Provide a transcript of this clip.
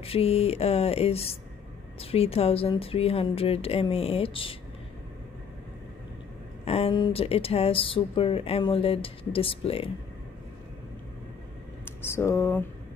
Battery is 3300 mAh and it has Super AMOLED display. So.